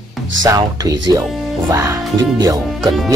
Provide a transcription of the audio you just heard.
Sao Thủy Diệu và những điều cần biết.